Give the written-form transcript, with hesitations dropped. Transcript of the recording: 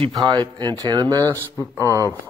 Pipe antenna mast.